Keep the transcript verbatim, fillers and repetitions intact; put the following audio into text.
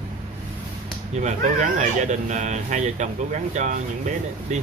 Nhưng mà cố gắng là gia đình hai vợ chồng cố gắng cho những bé đi.